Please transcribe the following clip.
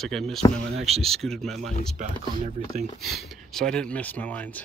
Like I missed my line. I actually scooted my lines back on everything, so I didn't miss my lines.